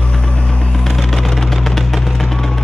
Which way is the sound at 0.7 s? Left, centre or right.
Centre.